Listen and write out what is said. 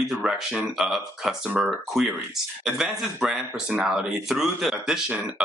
Redirection of customer queries. Advances brand personality through the addition